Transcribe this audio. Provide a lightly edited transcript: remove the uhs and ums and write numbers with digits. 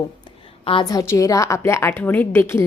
आज हा चेहरा आपल्या आठवणीत देखील.